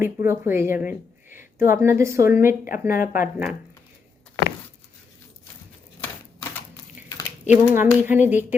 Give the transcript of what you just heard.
পরিপূরক হয়ে যাবেন। তো আপনাদের সোলমেট আপনারা পার্টনার। এবং আমি এখানে দেখতে